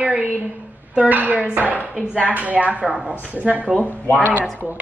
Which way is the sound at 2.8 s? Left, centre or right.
Centre.